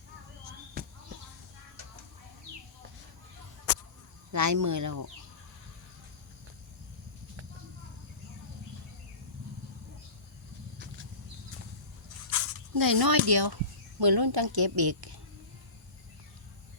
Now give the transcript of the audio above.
หลายมื้อแล้ว ได้น้อยเดียว มื้อลุนจั่งเก็บอีก